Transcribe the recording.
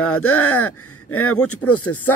Vou te processar.